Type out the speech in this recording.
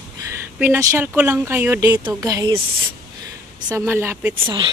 Pinasyal ko lang kayo dito, guys, sa malapit sa